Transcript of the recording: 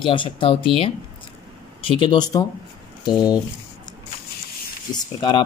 की आवश्यकता होती है। ठीक है दोस्तों, तो इस प्रकार आप।